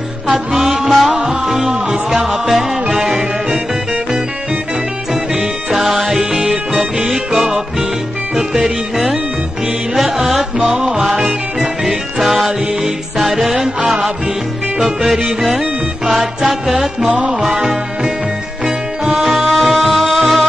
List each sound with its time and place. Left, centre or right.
0.5 s music: centre
5.3 s music: centre
13.7 s music: right
14.8 s music: centre
17.1 s music: right
19.1 s music: centre